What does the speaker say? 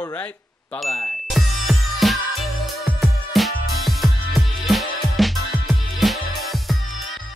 Alright, bye-bye.